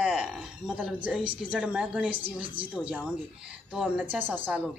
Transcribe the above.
मतलब इसकी जड़ में गणेश जी विसर्जित हो जावेंगे। तो हमने 6-7 साल हो गए।